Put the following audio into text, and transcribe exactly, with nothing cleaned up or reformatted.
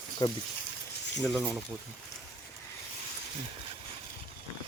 ಕಬ್ಬಿಗೆ. ಇದೆಲ್ಲ ನೋಡ್ಬೋದು.